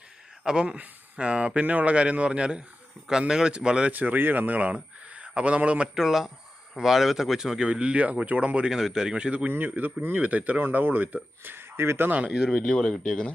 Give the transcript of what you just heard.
അപ്പം പിന്നെ ഉള്ള കാര്യം എന്ന് പറഞ്ഞാൽ കന്നുകൾ വളരെ ചെറിയ കന്നുകളാണ്. അപ്പോൾ നമ്മൾ മറ്റുള്ള വാഴവിത്തൊക്കെ വെച്ച് നോക്കിയാൽ വലിയ കൊച്ചുകുടം പോലിരിക്കുന്ന വിത്തായിരിക്കും. പക്ഷേ ഇത് കുഞ്ഞു വിത്ത്, ഇത്രയും ഉണ്ടാവുള്ളൂ വിത്ത്. ഈ വിത്തെന്നാണ് ഇതൊരു വലിയ പോലെ കിട്ടിയേക്കുന്നത്.